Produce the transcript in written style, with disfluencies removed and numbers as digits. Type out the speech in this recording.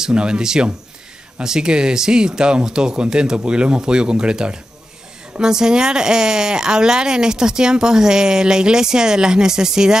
Es una bendición. Así que sí, estábamos todos contentos porque lo hemos podido concretar. Monseñor, hablar en estos tiempos de la Iglesia, de las necesidades.